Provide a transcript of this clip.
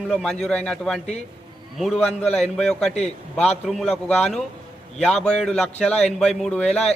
మంజూరైనటువంటి 381 బాత్రూములకు గాను 57,83,000.